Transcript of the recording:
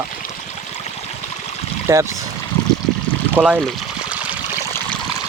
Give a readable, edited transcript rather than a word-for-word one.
Taps, కుళాయిలు.